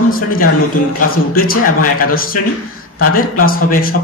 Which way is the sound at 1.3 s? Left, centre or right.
Left.